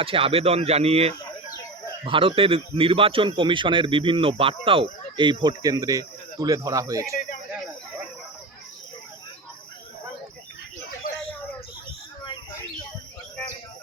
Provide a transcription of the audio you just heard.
কাছে আবেদন জানিয়ে ভারতের নির্বাচন কমিশনের বিভিন্ন বার্তাও এই ভোট কেন্দ্রে তুলে ধরা হয়েছে।